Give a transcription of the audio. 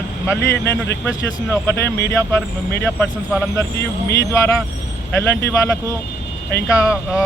మళ్ళీ నేను రిక్వెస్ట్ చేస్తున్న ఒకటే, మీడియా పర్సన్స్ వాళ్ళందరికీ మీ ద్వారా ఎల్ఎన్టీ వాళ్ళకు ఇంకా.